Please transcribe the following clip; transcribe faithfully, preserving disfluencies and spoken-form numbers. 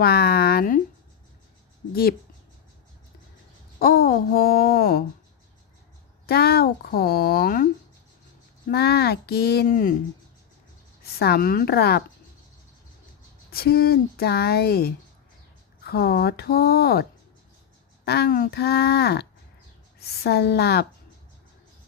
วาน หยิบ โอ้โฮ เจ้าของ น่ากิน สำหรับ ชื่นใจ ขอโทษ ตั้งท่า สลับ